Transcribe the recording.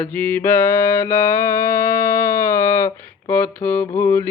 আজি বেলা পথ ভুলি।